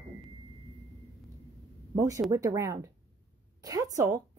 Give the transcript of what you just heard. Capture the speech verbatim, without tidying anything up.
Moshe whipped around. Ketzel?